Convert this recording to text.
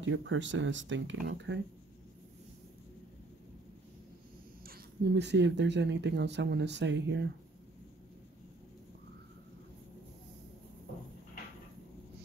Your person is thinking, okay? Let me see if there's anything else I want to say here.